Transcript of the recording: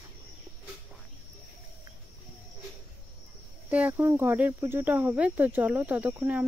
তো এখন ঘরের পুজোটা হবে, তো চলো ততক্ষণে।